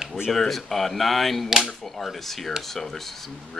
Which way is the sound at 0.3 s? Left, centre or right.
Centre.